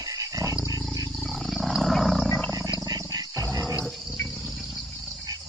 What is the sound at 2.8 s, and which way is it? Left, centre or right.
Wild animals, right.